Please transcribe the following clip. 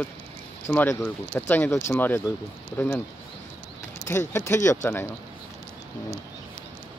주말에 놀고, 베짱이도 주말에 놀고, 그러면 혜택이 없잖아요.